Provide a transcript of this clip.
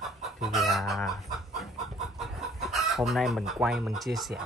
Thì hôm nay mình quay mình chia sẻ.